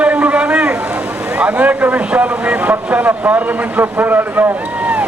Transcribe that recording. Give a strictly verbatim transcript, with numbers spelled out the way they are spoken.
కానీ అనేక విషయాలు మీ పక్షాన పార్లమెంట్ లో పోరాడినాం.